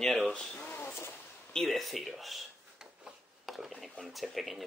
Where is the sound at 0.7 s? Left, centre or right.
Left.